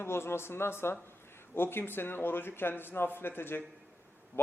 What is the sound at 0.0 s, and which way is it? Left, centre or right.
A man's voice, left.